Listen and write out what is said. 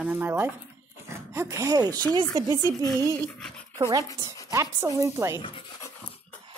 In my life. Okay, she is the busy bee, correct? Absolutely.